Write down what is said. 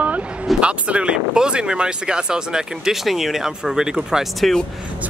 Absolutely buzzing, we managed to get ourselves an air conditioning unit and for a really good price too. So